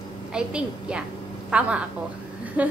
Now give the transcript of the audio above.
I think, yeah. Tama ako.